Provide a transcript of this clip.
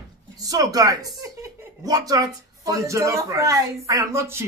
So guys, watch out for the jollof rice. I am not cheap.